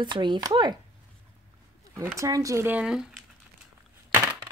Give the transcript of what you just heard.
3, 4. Your turn, Jaden.